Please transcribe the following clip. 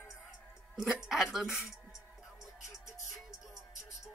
Ad-lib.